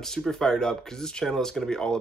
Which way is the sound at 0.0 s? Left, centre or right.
Centre.